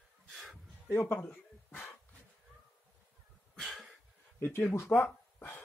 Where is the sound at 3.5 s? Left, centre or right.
Centre.